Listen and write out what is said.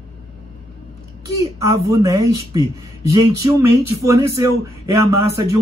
Que a VUNESP gentilmente forneceu. É a massa de